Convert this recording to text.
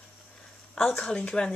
Alcohol ink around.